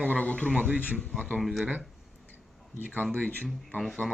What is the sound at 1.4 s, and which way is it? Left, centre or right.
Speech, centre.